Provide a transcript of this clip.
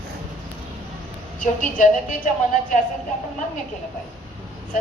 शेवटी जनतेच्या मनात जे असेल ते आपण मान्य केलं पाहिजे.